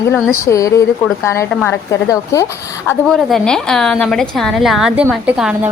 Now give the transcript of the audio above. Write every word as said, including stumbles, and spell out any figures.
ഒന്ന് ഷെയർ ചെയ്ത് കൊടുക്കാനായിട്ട് മറക്കരുത്. ഓക്കെ, അതുപോലെ തന്നെ നമ്മുടെ ചാനൽ ആദ്യമായിട്ട് കാണുന്നവർ.